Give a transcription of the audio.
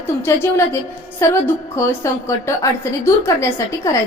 तुमच्या जीवनातील सर्व दुःख, संकट, अडचणी दूर करण्यासाठी करायचं.